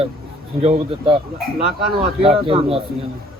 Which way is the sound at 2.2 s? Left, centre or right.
Right.